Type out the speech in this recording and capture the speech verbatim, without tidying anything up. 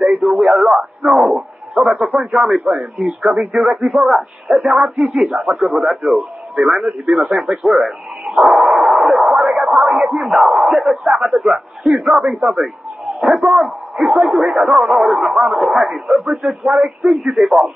They do, we are lost. No. No, that's a French army plane. He's coming directly for us. Uh, perhaps he sees us. What good would that do? If he landed, he'd be in the same fix we're in. The Tuareg are firing at him now. Let us stop at the truck. He's dropping something. A bomb! He's trying to hit us. No, no, it isn't a bomb. It's a package. Uh, but the Tuareg thinks it's a bomb.